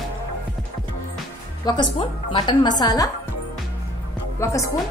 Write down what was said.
1 spoon mutton masala, 1 spoon.